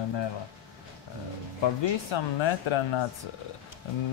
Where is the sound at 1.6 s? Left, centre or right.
Left.